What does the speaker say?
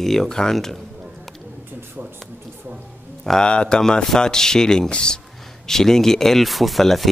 Hiyo candle kama 30 shillings, shilingi 30,000.